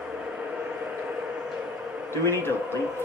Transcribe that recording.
Do we need to leap?